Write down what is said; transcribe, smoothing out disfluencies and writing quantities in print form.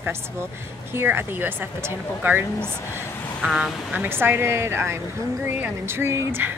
Festival here at the USF Botanical Gardens. I'm excited, I'm hungry, I'm intrigued.